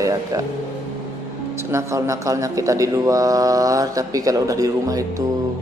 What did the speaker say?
Ya, Kak. Senakal-nakalnya kita di luar, tapi kalau udah di rumah itu.